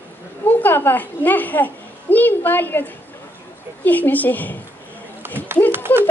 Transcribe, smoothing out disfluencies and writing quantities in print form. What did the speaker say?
Mukava nähdä niin paljon ihmisiä. Nyt.